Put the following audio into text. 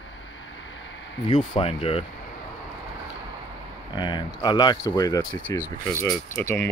viewfinder, and I like the way that it is because I don't